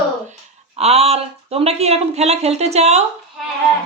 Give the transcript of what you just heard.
আর তোমরা কি এরকম খেলা খেলতে চাও? হ্যাঁ।